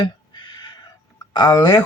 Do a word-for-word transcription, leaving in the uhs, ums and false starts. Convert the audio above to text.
Але.